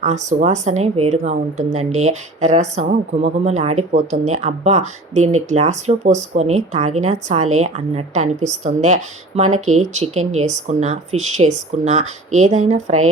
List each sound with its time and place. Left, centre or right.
0.0 s speech: right